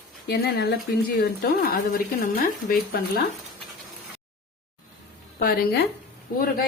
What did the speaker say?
எண்ணெய் நல்லா பிஞ்சு வரட்டும், அது வரைக்கும் நம்ம வெயிட் பண்ணலாம். பாருங்க, ஊறுகாய்.